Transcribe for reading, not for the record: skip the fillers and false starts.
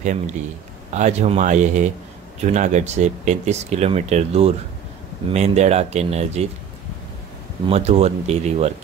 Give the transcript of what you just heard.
Family, आज हम आए हैं जूनागढ़ से 35 किलोमीटर दूर मेंदड़ा के नज़दीक मधुवंती रिवर।